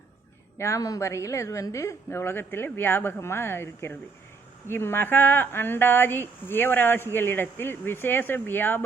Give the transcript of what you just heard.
யாமம் வரையில் அது வந்து இந்த உலகத்தில் வியாபகமாக இருக்கிறது. இம்மகா அண்டாதி ஜீவராசிகளிடத்தில் விசேஷ.